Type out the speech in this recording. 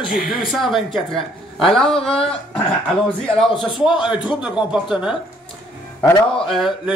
J'ai 224 ans. Alors, allons-y. Alors, ce soir, un trouble de comportement. Alors, le